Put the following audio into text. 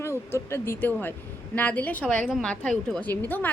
উত্তরটা দিতেও হয়, না দিলে সবাই একদম মাথায় উঠে বসে। এমনিতেও।